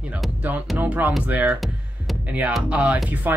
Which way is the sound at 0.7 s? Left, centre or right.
Right.